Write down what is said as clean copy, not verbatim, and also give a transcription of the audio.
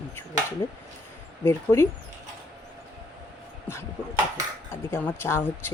ছুলে ছুলে বের করি, ভালো করে দেখো। এদিকে আমার চা হচ্ছে।